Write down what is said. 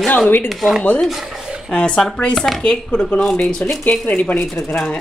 அவங்க வீட்டுக்கு போகும்போது சர்ப்ரைஸாக கேக் கொடுக்கணும் அப்படின்னு சொல்லி கேக் ரெடி பண்ணிகிட்டு இருக்கிறாங்க.